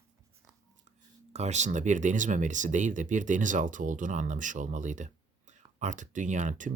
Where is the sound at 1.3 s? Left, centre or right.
Right.